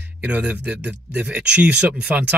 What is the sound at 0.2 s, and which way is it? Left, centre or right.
Speech, right.